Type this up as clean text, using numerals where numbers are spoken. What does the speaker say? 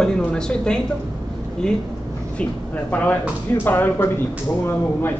Ali no S80 e, enfim, paralelo, fio paralelo com o WebLink. Vamos lá no.